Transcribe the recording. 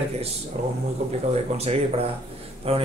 Que es algo muy complicado de conseguir para un